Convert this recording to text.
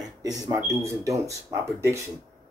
This is my do's and don'ts, my prediction.